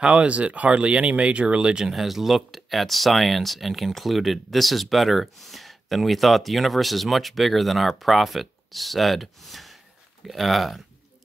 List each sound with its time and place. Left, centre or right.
0.0 s speech: right
2.0 s speech: centre